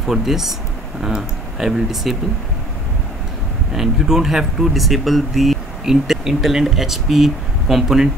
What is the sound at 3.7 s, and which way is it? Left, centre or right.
Speech, centre.